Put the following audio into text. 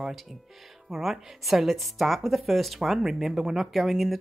All right, so let's start with the first one. Remember, we're not going in the